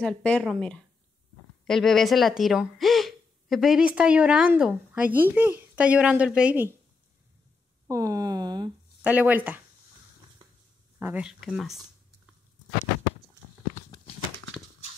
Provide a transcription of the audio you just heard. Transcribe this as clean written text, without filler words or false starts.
Al perro, mira. El bebé se la tiró. El baby está llorando. Allí ve, está llorando el baby. Oh, dale vuelta. A ver, ¿qué más?